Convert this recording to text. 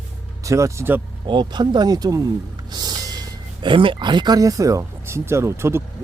제가 진짜 판단이 좀 아리까리했어요. 진짜로. 저도.